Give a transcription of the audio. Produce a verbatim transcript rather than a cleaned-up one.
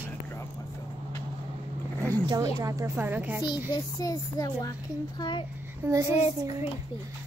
Drop my phone. Don't drop your phone, okay? See, this is the walking part. And this it's is creepy.